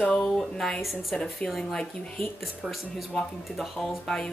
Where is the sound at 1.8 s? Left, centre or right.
Centre.